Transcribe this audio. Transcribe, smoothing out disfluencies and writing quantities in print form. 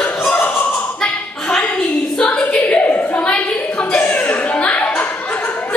Nei, herr Nilsson, ikke løp fra meg hele tiden. Kan dere se hvor han er?